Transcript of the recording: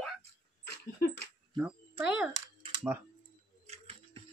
भयो। भयो।